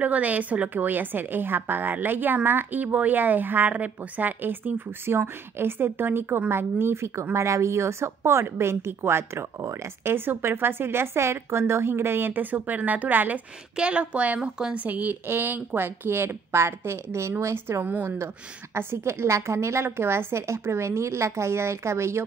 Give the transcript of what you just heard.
Luego de eso lo que voy a hacer es apagar la llama y voy a dejar reposar esta infusión, este tónico magnífico, maravilloso por 24 horas. Es súper fácil de hacer con dos ingredientes súper naturales que los podemos conseguir en cualquier parte de nuestro mundo. Así que la canela lo que va a hacer es prevenir la caída del cabello.